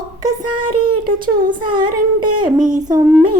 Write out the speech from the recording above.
ఒక్కసారి ఇటు చూసారంటే మీ సొమ్మే.